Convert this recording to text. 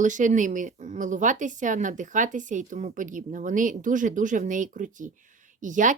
Лише ними милуватися, надихатися і тому подібне. Вони дуже-дуже в неї круті. І